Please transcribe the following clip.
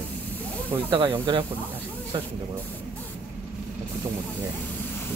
그리고 이따가 연결해갖고 다시 쓰시면 되고요. 그쪽 문, 예.